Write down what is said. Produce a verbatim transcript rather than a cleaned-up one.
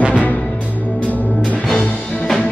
(no speech)